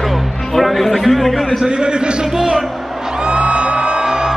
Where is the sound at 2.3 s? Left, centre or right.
Centre.